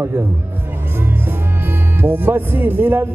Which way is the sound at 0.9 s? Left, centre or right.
Right.